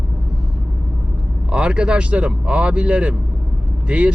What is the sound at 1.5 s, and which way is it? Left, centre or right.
Speech, right.